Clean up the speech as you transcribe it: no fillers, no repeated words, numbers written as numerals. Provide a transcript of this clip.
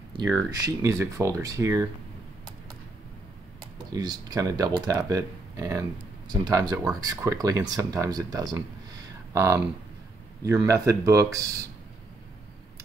Your sheet music folder's here. So you just kind of double tap it, and sometimes it works quickly and sometimes it doesn't. Your method books.